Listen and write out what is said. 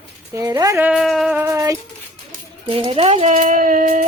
Teraray! Teraray!